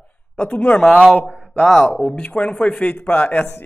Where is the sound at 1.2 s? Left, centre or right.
Left.